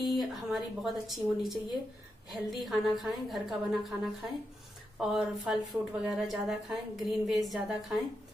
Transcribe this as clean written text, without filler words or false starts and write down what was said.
हमारी बहुत अच्छी होनी चाहिए। हेल्दी खाना खाएं, घर का बना खाना खाएं और फल फ्रूट वगैरह ज़्यादा खाएं, ग्रीन वेज ज़्यादा खाएं।